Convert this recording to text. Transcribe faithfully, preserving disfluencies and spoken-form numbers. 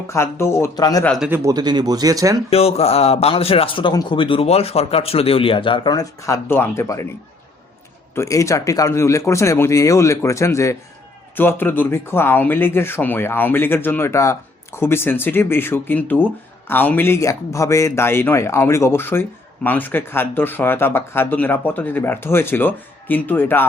খাদ্য ও ত্রাণের রাজনীতি বলতে তিনি বুঝিয়েছেন তো, আহ, বাংলাদেশের রাষ্ট্র তখন খুবই দুর্বল, সরকার ছিল দেউলিয়া, যার কারণে খাদ্য আনতে পারেনি। তো এই চারটি কারণ তিনি উল্লেখ করেছেন এবং তিনি এও উল্লেখ করেছেন যে চুয়াত্তরের দুর্ভিক্ষ আওয়ামী লীগের সময়ে, আওয়ামী লীগের জন্য এটা খুবই সেন্সিটিভ ইস্যু, কিন্তু আওয়ামী লীগ এককভাবে দায়ী নয়। আওয়ামী লীগ অবশ্যই মানুষকে খাদ্য সহায়তা বা খাদ্য নিরাপত্তা দিতে ব্যর্থ হয়েছিল, কিন্তু এটা।